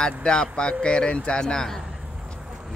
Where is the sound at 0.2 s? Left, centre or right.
Left.